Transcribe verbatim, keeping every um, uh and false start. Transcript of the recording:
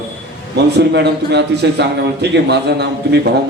Mansoor madam, तुम्ही अतिशय चांगल्या. ठीक आहे, माझं नाव तुम्ही भाऊ.